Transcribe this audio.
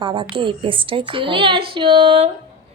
বাবাকে এই পেস্টটাই চলে আসো।